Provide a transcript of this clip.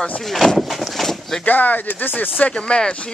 Here. The guy, this is his second match.